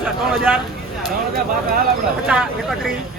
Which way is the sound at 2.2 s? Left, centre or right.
Centre.